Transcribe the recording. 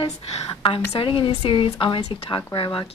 I'm starting a new series on my TikTok where I walk